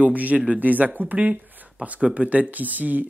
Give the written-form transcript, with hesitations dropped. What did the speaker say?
Obligé de le désaccoupler parce que peut-être qu'ici,